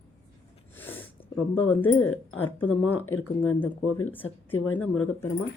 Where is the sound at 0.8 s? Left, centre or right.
Centre.